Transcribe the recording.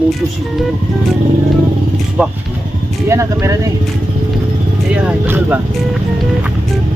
Mudo siguro. Ba? Iyan ang kamera ni. Iya, betul ba?